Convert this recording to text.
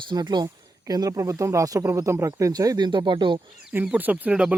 చేస్తున్నట్లు కేంద్ర ప్రభుత్వం, రాష్ట్ర ప్రభుత్వం ప్రకటించాయి. దీంతోపాటు ఇన్పుట్ సబ్సిడీ డబ్బులు.